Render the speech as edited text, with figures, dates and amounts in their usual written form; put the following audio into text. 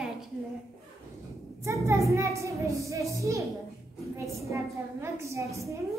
Grzeczny. Co to znaczy być życzliwym? Być na pewno grzecznym.